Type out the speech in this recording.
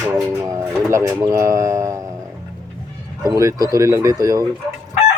Yung, yun lang, yung mga tumuloy, tutuloy lang dito yung.